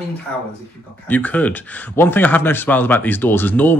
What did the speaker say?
Towers if you've got cats. You could. One thing I have noticed about these doors is normally